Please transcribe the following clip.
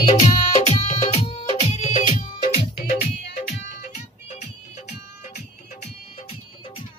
ना जाऊं।